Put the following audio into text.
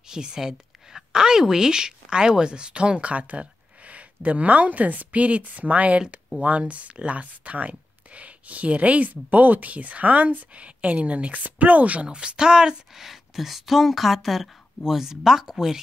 He said. "I wish I was a stonecutter." The mountain spirit smiled one last time. He raised both his hands, and in an explosion of stars, the stonecutter was back where